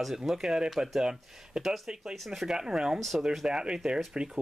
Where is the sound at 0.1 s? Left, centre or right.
Centre.